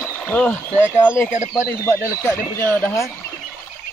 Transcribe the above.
Saya akan alih ke depan ni sebab dia lekat dia punya dahan.